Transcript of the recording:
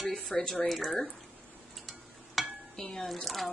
Refrigerator. And